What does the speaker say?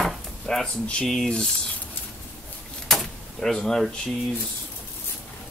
That's some cheese. There's another cheese.